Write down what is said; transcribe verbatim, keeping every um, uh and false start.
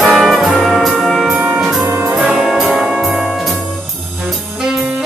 (no speech)